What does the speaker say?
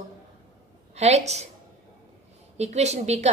H, equation B.